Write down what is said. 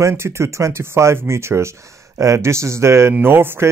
20 to 25 meters. This is the North.